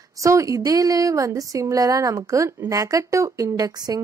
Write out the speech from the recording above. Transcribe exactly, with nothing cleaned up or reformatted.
So இதிலே வந்து சிமிலராக நமக்கு நெகட்டிவ் இண்டெக்ஸிங்.